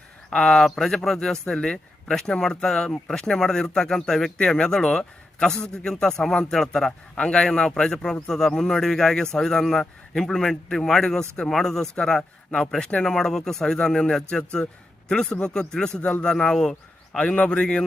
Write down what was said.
ಆ ಪ್ರಜಾಪ್ರಭುತ್ವ ವ್ಯವಸ್ಥೆಯಲ್ಲಿ ಪ್ರಶ್ನೆ ಮಾಡದೆ ಇರ್ತಕ್ಕಂಥ ವ್ಯಕ್ತಿಯ ಮೆದುಳು ಕಸಕ್ಕಿಂತ ಸಮ ಅಂತ ಹೇಳ್ತಾರೆ. ಹಂಗಾಗಿ ನಾವು ಪ್ರಜಾಪ್ರಭುತ್ವದ ಮುನ್ನಡೆವಿಗಾಗಿ ಸಂವಿಧಾನ ಇಂಪ್ಲಿಮೆಂಟ್ ಮಾಡೋದಕ್ಕೋಸ್ಕರ ನಾವು ಪ್ರಶ್ನೆಯನ್ನು ಮಾಡಬೇಕು, ಸಂವಿಧಾನವನ್ನು ಹೆಚ್ಚು ಹೆಚ್ಚು ತಿಳಿಸ್ಬೇಕು. ತಿಳಿಸದಲ್ದ ನಾವು ಇನ್ನೊಬ್ಬರಿಗೆ.